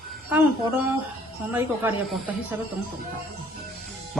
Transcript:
Tamo podo tongnai ko karyakorta hisabe tong tongkha.